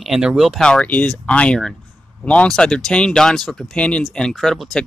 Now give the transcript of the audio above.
and their willpower is iron. Alongside their tame dinosaur companions and incredible